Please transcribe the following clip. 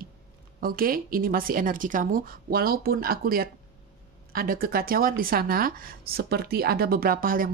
Oke, ini masih energi kamu, walaupun aku lihat ada kekacauan di sana, seperti ada beberapa hal yang